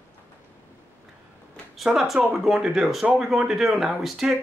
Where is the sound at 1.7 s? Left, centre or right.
Centre.